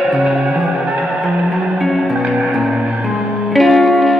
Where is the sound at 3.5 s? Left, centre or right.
Centre.